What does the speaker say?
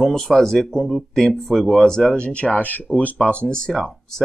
Vamos fazer quando o tempo for igual a zero, a gente acha o espaço inicial, certo?